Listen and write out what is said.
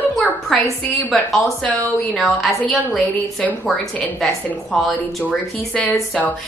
More pricey, but also, you know, as a young lady, it's so important to invest in quality jewelry pieces. So